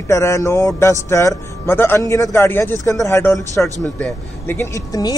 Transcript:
Terrano, duster, मतलब अनगिनत गाड़ियां जिसके अंदर हाइड्रोलिक स्ट्रट्स मिलते हैं। लेकिन इतनी